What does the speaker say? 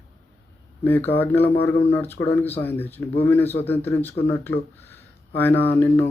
మీ యొక్క ఆజ్ఞల మార్గం నడుచుకోవడానికి సాయం తెచ్చింది. భూమిని స్వతంత్రించుకున్నట్లు ఆయన నిన్ను.